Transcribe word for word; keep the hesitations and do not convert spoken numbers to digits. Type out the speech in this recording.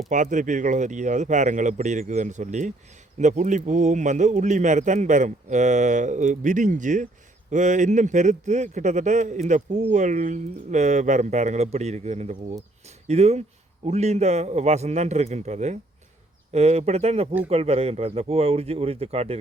பார்த்திருப்பீர்களோ தெரியாது, பாருங்கள் எப்படி இருக்குதுன்னு சொல்லி. இந்த புள்ளி பூவும் வந்து உள்ளி மாதிரி தான் வரும். விரிஞ்சு இன்னும் பெருத்து கிட்டத்தட்ட இந்த பூவல் வரும். பாருங்கள் எப்படி இருக்குதுன்னு இந்த பூ. இதுவும் உள்ளி இந்த வாசம்தான் இருக்கின்றது. இப்படித்தான் இந்த பூக்கள் வருகின்றது. இந்த பூவை உரிச்சு உரித்து காட்டி.